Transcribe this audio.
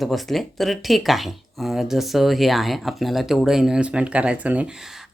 बसले तर ठीक आहे. जसं हे आहे आपल्याला तेवढं इन्व्हेस्टमेंट करायचं नाही.